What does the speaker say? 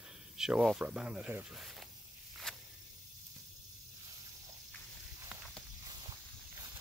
Show off right behind that heifer.